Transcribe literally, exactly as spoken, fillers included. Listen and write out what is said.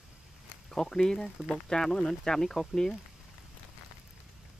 ខុសគ្នាណាសបុកចាបនោះនឹងចាបនេះខុសគ្នា។